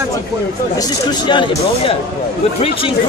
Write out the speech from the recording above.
This is Christianity, bro, yeah. We're preaching.